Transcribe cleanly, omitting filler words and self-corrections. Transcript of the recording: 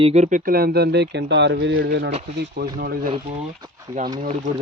ఇగురు పిక్కలు ఎంత అంటే కింట 6,000 7,000 నడుస్తుంది. కోసిన వాళ్ళకి సరిపోవు, ఇక అమ్మినోడికి కూడా.